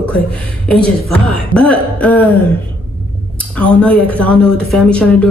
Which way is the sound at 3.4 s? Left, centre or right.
Centre.